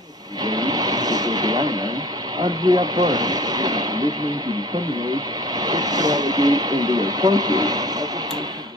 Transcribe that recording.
Brigade, Island, and reaffirmed their commitment to disseminate sexuality in their country.